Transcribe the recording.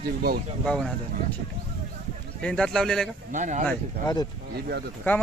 52. 52,000. ठीक. हे दात लावलेलं आहे का? नाही. नाही, आदत. हे बी आदत. का?